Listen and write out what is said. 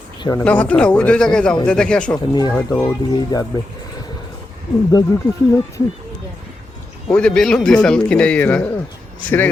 সে অনেক না হাতে না, ওই জায়গায় যাও, যে দেখে আসো। নিয়ে হয়তো ওদিকেই যাবে, দাদুর কাছে যাচ্ছে। ওই যে বেলুন দিশাল কিনে এরা ছিঁড়ে।